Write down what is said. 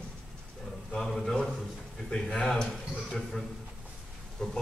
Donovan Dela Cruz, if they have a different proposal.